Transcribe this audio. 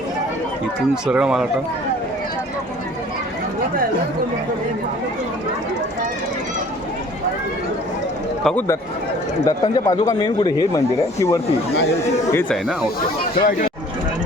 इथून सरळ मला वाटतं काकू, दत्तांच्या पादुका मेन कुठे? हे मंदिर आहे की वरती? हेच आहे ना? ओके.